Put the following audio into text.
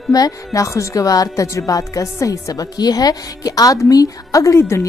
में नाखुशगवार तजुर्बात का सही सबक ये है कि आदमी अगली दुनिया।